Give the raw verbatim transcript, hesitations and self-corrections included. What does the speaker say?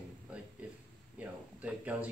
Like if, you know, the guns.